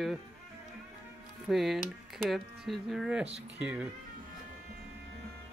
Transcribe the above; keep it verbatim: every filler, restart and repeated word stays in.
Fan come to the rescue.